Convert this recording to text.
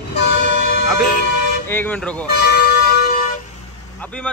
अभी एक मिनट रुको, अभी मत।